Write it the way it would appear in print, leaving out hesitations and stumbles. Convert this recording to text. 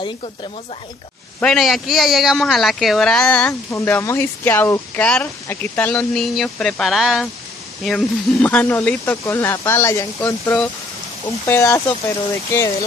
Ahí encontremos algo. Bueno, y aquí ya llegamos a la quebrada donde vamos a buscar. Aquí están los niños preparados. Mi Manolito con la pala ya encontró un pedazo, pero ¿de qué?